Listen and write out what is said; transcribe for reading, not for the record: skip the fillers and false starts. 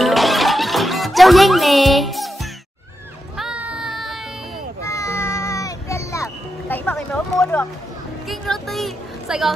Châu Giang nè. Hi. Đây là bánh mọi người mới mua được King Roti Sài Gòn.